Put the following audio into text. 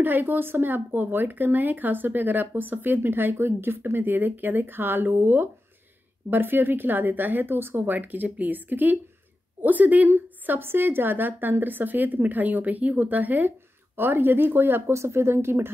मिठाई को उस समय आपको अवॉइड करना है, खासतौर पे अगर आपको सफ़ेद मिठाई कोई गिफ्ट में दे दे, क्या दे खा लो, बर्फी वर्फी खिला देता है, तो उसको अवॉइड कीजिए प्लीज़, क्योंकि उस दिन सबसे ज़्यादा तंत्र सफ़ेद मिठाइयों पे ही होता है। और यदि कोई आपको सफ़ेद रंग की मिठाई